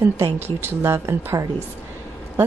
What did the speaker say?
And thank you to Love and Parties.